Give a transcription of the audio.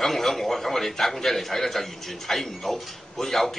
響我哋打工仔嚟睇咧，就完全睇唔到會有。